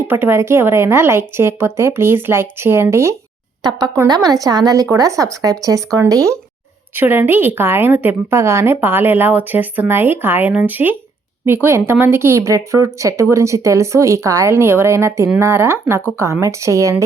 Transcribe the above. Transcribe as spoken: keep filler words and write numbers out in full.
ఇప్పటి వరకు ఎవరైనా లైక్ చేయకపోతే ప్లీజ్ లైక్ చేయండి. తప్పకుండా మన ఛానల్ని కూడా సబ్స్క్రైబ్ చేసుకోండి. చూడండి, ఈ కాయను తెంపగానే పాలు ఎలా వచ్చేస్తున్నాయి కాయ నుంచి. మీకు ఎంతమందికి ఈ బ్రెడ్ ఫ్రూట్ చెట్టు గురించి తెలుసు? ఈ కాయల్ని ఎవరైనా తిన్నారా? నాకు కామెంట్ చేయండి.